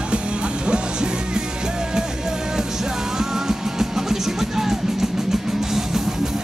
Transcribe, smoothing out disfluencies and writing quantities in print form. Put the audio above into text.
A potiche.